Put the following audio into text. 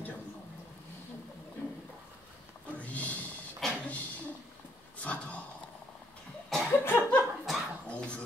Lui, va-t'en. On veut.